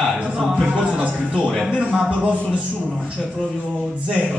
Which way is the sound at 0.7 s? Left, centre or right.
Centre.